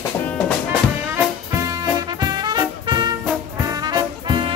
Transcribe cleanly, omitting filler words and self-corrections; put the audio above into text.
(no speech)